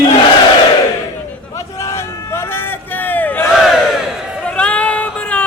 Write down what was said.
Ram.